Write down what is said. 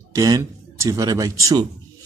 then divided by 2.